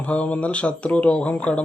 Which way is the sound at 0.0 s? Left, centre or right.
Centre.